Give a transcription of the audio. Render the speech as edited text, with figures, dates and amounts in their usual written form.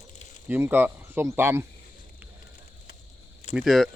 กินกับส้มตำ มีแต่